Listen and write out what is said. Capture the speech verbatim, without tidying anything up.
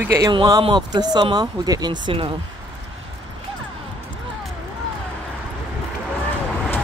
We're getting warm up the summer, we're getting snow.